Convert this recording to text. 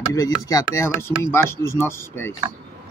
A Bíblia diz que a terra vai sumir embaixo dos nossos pés.